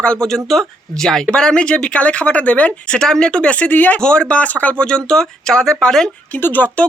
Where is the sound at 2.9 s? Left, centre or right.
Centre; by 4.0 s left.